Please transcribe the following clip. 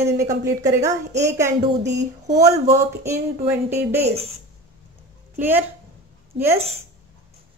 दिन में complete करेगा? A can do the whole work in 20 days. Clear? Yes.